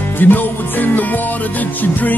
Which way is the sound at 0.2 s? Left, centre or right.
Left.